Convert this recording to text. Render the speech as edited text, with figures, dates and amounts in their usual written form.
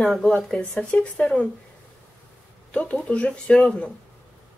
Она гладкая со всех сторон, то тут уже все равно.